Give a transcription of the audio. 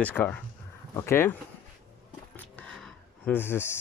This car, okay? This is.